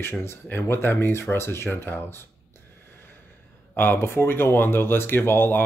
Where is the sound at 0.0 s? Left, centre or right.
Left.